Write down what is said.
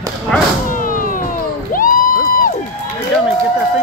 Oh! Hey, dummy, get that thing.